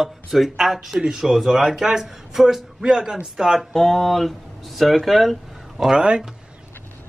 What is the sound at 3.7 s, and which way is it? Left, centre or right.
Speech, centre.